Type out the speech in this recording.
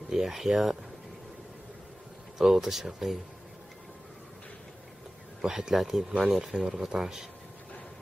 لأحياء الغوطة الشرقية، 31/8/2014.